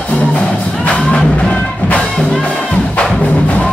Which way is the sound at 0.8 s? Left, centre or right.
Left.